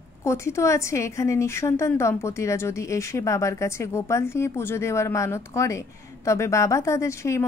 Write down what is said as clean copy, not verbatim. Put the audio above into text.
কথিত আছে, এখানে নিঃসন্তান দম্পতিরা যদি এসে বাবার কাছে গোপাল দিয়ে পুজো দেওয়ার মানত করে, তবে বাবা তাদের সেই